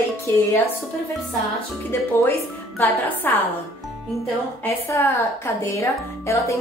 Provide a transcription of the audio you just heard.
IKEA, super versátil, que depois vai pra sala. Então, essa cadeira, ela tem